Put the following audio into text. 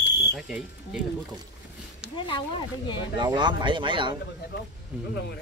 Rồi tới chỉ là cuối cùng. Thấy lâu quá rồi tôi về. Lâu lắm, bảy mấy lần. Ừ.